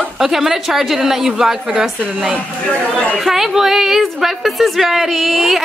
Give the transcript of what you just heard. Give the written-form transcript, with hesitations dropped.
Okay, I'm going to charge it and let you vlog for the rest of the night. Hi boys, breakfast is ready.